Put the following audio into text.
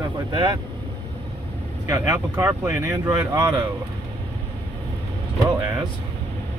Stuff like that. It's got Apple CarPlay and Android Auto, as well as